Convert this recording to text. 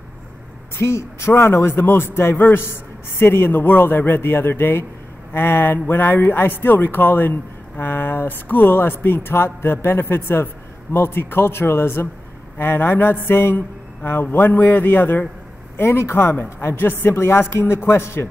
Toronto is the most diverse city in the world, I read the other day. And when I still recall in school us being taught the benefits of multiculturalism. And I'm not saying one way or the other any comment. I'm just simply asking the question.